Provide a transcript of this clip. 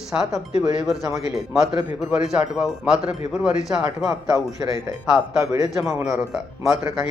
7 हप्ते वेळेवर जमा केले, मात्र फेब्रुवारीचा आठवा हप्ता उशिरा येत आहे. हा हप्ता वेळेत जमा होणार होता, मात्र काही.